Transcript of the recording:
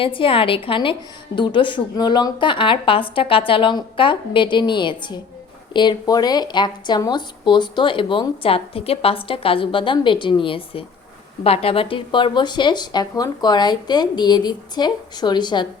আর এখানে দুটো শুকনো লঙ্কা আর 5টা কাঁচা লঙ্কা বেটে নিয়েছে। এরপরে 1 চামচ পোস্ত এবং 4 থেকে 5টা কাজু বাদাম বেটে নিয়েছে। বাটাবাটির পর্ব শেষ। এখন কড়াইতে দিয়ে দিচ্ছে সরিষার।